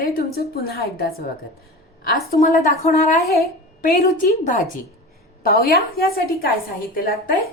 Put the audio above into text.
तुमचं पुन्हा एकदा स्वागत. आज तुम्हाला दाखवणार आहे पेरूची भाजी. पाहूया यासाठी काय साहित्य लागतंय.